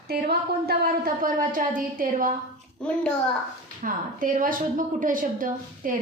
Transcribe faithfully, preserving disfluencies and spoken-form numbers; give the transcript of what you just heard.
तेरवा कोणता वार होता परवाच्या आधी? तेरवा. मंडळा. हां, तेरवा शोध मग. कुठे आहे शब्द? तेरवा.